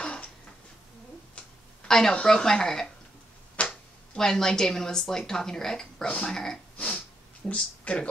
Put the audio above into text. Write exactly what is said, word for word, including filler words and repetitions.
I know, broke my heart. When like Damon was like talking to Rick, broke my heart. I'm just gonna go.